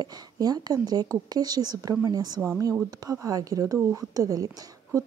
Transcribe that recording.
ಯಾಕಂದರೆ ಕುಕ್ಕೆ ಶ್ರೀ ಸುಬ್ರಹ್ಮಣ್ಯ ಸ್ವಾಮಿ ಉದ್ಭವ ಆಗಿರೋದು ಹುತ್ತದಲ್ಲಿ.